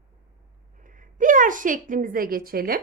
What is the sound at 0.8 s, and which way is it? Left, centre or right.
A woman's voice, right.